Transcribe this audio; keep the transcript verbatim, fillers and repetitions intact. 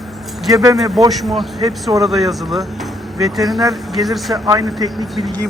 Gebe mi, boş mu hepsi orada yazılı. Veteriner gelirse aynı teknik bilgiyi.